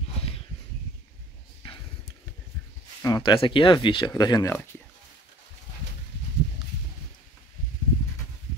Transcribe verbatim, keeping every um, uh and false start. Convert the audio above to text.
Pronto, essa aqui é a vista da janela aqui.